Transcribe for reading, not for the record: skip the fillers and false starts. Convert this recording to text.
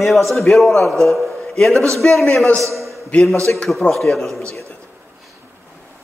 Mevasini beraverardi. Endi biz bermaymiz. Bermasak ko'proq tegadi o'zimizga dedi.